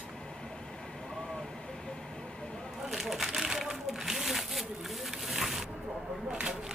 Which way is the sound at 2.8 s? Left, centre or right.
Centre.